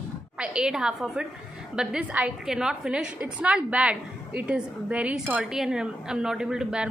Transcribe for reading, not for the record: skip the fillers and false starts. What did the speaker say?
I ate half of it, but this I cannot finish. It's not bad. It is very salty and I'm not able to bear.